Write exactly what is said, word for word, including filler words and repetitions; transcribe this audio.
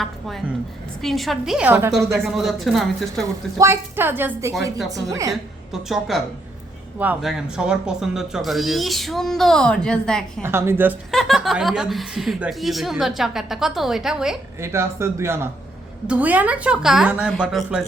আট পয়েন্ট। হুম। স্ক্রিনশট দিয়ে অর্ডার সব তো আর দেখানো যাচ্ছে না, আমি চেষ্টা করতেছি কয়েকটা জাস্ট দেখিয়ে কয়েকটা দিচ্ছি। আপনাদেরকে। হ্যাঁ। তো চকার ওয়াও, দেখেন, সবার পছন্দের চকার, এই যে কি সুন্দর, জাস্ট দেখেন। আমি জাস্ট আইডিয়া দিচ্ছি, দেখিয়ে কি সুন্দর চকারটা। কত এটা ওয়েট? এটা আছে দুই আনা। দুই আনা চকার। দুই আনায় বাটারফ্লাই।